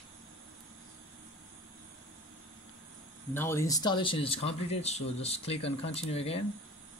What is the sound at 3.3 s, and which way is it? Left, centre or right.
Speech, centre.